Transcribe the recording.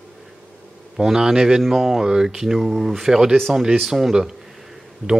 On a un événement qui nous fait redescendre les sondes.